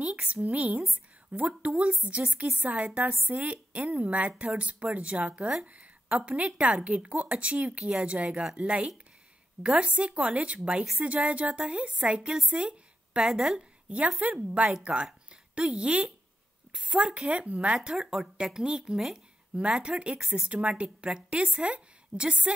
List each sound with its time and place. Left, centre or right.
0.0 s a woman's voice: right
12.2 s a woman's voice: centre; by 17.7 s right
17.8 s speech: centre
19.8 s a woman's voice: right